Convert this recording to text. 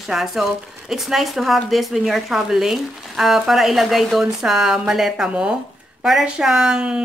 Siya. So, it's nice to have this when you are traveling para ilagay doon sa maleta mo. Para siyang